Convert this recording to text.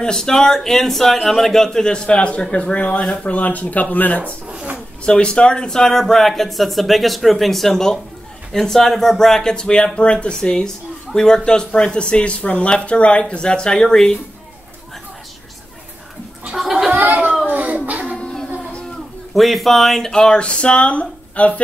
Going to start inside. I'm going to go through this faster because we're going to line up for lunch in a couple minutes. So we start inside our brackets. That's the biggest grouping symbol. Inside of our brackets, we have parentheses. We work those parentheses from left to right because that's how you read. Unless you're Savannah. We find our sum of